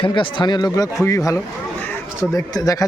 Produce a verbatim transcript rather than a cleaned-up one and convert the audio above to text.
এখানকার স্থানীয় লোকগুলো খুবই ভালো। তো দেখতে দেখা।